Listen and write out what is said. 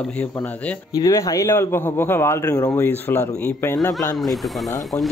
Behave பண்ணாது. இதுவே high level போக போக வால்ரிங் ரொம்ப யூஸ்ஃபுல்லாக இருக்கும். இப்போ என்ன பிளான் பண்ணிட்டு இருக்கோம்னா, கொஞ்சம்